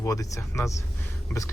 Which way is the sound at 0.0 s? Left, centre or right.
Centre.